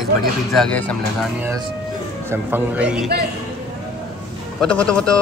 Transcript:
बढ़िया पिज्जा आ गया, सम लजानियास, सम fungi. Photo photo photo.